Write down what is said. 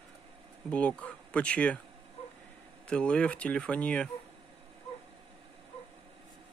Блок ПЧ, ТЛФ, телефония.